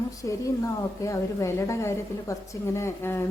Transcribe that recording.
ശരി എന്നാൽ ഓക്കെ. അവർ വിലയുടെ കാര്യത്തിൽ കുറച്ചിങ്ങനെ.